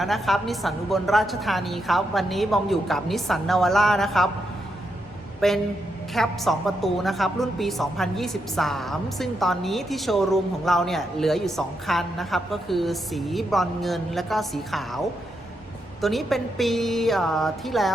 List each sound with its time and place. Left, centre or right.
0.0 s a woman's voice: centre
5.4 s a woman's voice: centre